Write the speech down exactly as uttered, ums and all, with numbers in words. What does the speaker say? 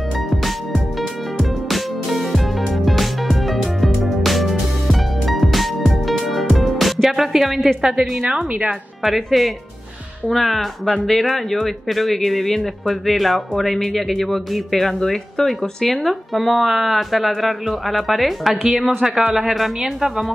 Ya prácticamente está terminado, mirad, parece una bandera. Yo espero que quede bien después de la hora y media que llevo aquí pegando esto y cosiendo. Vamos a taladrarlo a la pared. Aquí hemos sacado las herramientas, vamos